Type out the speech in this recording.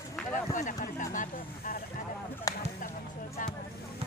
Kalau ada kereta baru, ada kereta baru Taman Sultan.